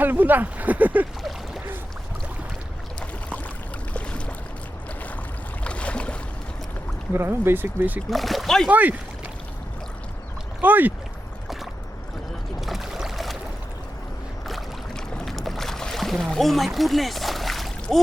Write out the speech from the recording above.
Kalbo na. Grabe, basic basic lang. Oy! Oy! Oy! Grabe. Oh my goodness!